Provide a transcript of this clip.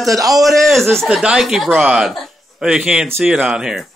Oh, it is. It's the Dikebrod. Oh, you can't see it on here.